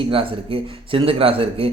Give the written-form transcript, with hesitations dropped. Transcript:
Cross இருக்குது, சிந்து cross இருக்குது.